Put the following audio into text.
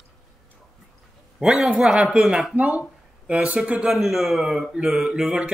Voyons voir un peu maintenant ce que donne le volcan.